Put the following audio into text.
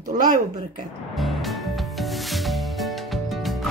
Waraxmatullaahi wabarakaatu.